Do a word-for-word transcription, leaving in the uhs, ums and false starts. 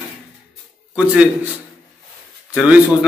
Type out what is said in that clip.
कुछ जरूरी सूचना।